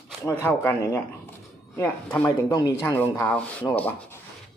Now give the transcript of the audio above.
ไม่เท่ากันอย่างเงี้ย เนี่ยทำไมถึงต้องมีช่างรองเท้านึกออกปะ?